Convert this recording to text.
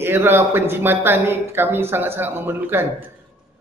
Era penjimatan ni kami sangat-sangat memerlukan.